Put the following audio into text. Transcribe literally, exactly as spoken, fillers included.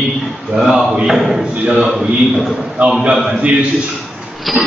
要到福音，是叫做福音。那我们就要谈这件事情。